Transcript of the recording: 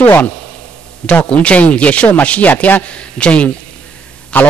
Tuần cho cũng trên Giêsu mà xia thế trên.